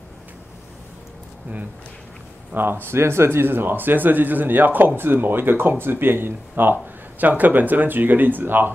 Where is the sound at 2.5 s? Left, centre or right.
Right.